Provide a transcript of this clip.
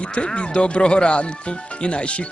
І тобі доброго ранку, і нашій.